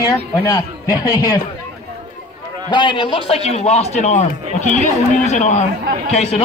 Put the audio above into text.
Here or not? There he is. Ryan, it looks like you lost an arm. Okay, you didn't lose an arm. Okay, so don't.